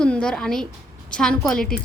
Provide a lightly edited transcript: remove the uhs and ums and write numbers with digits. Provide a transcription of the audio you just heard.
सुंदर आणि छान क्वालिटी.